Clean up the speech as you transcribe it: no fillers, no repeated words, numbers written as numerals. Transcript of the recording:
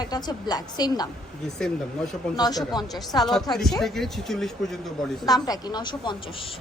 একটা আছে black, same দাম। জি, সেম দাম, 950 টাকা। 950। সালোয়ার থাকছে। 36 থেকে 46 পর্যন্ত বডি। দামটা কি 950?